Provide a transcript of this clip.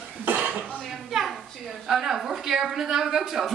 Oh nee, ja. Serieus. Oh nou, vorige keer hebben we het namelijk ook zo.